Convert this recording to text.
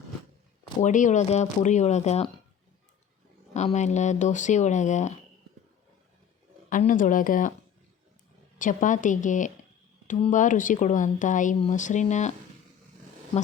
ವಡೆಯೊಳಗೆ, ಪೂರಿಯೊಳಗೆ, ಆಮೇಲೆ ದೋಸೆ ಒಳಗೆ, ಅನ್ನದೊಳಗೆ, ಚಪಾತಿಗೆ ತುಂಬ ರುಚಿ ಕೊಡುವಂಥ ಈ ಮೊಸರಿನ.